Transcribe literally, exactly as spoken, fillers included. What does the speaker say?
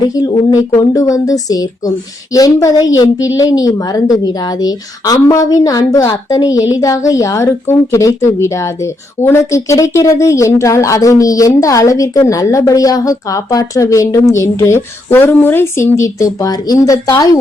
அருகில் உன்னை கொண்டு வந்து சேர்க்கும் என்பதை என் பிள்ளை நீ மறந்து விடாதே. அம்மாவின் அன்பு அத்தனை எளிதாக யாருக்கும் கிடைத்து விடாது. உனக்கு கிடைக்கிறது என்றால் அதை நீ எந்த அளவிற்கு நல்லபடியாக காப்பாற்ற வேண்டும் என்று ஒரு முறை சிந்தித்து பார். இந்த தாய்.